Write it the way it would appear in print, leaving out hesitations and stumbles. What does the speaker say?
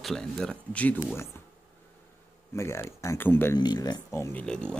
Outlander G2, magari anche un bel 1000 o un 1200.